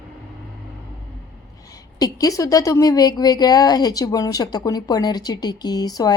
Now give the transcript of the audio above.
टिक्कीसुद्धा तुम्ही वेगवेगळ्या ह्याची बनवू शकता. कोणी पनीरची टिक्की, सोया.